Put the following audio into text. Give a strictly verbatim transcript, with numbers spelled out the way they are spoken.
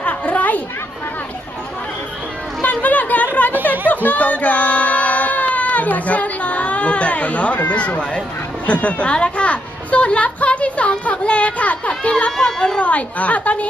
อะไร มันฝรั่งแท้ร้อยเปอร์เซ็นต์ถูก ถูกต้องครับ เดี๋ยวเชิญเลย ลงแดดก่อนเนาะเดี๋ยวไม่สวย เอาละค่ะ สูตรลับข้อที่ สอง ของเลค่ะ กับเคล็ดลับความอร่อย อ่ะ อ่ะตอนนี้